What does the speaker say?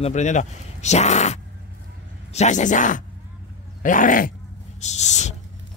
Aprendiendo. ¡Ya! ¡Ya, ya, ya! ¡Ya ve!